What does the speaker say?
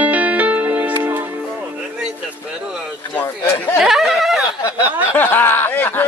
Oh, that ain't the pedal I was Come on. Hey.